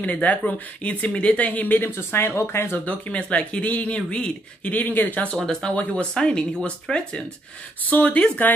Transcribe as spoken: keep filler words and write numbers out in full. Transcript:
In a dark room, intimidated him, made him to sign all kinds of documents like he didn't even read. He didn't even get a chance to understand what he was signing. He was threatened. So this guy